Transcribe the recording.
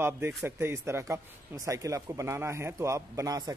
आप देख सकते हैं इस तरह का साइकिल आपको बनाना है तो आप बना सकते।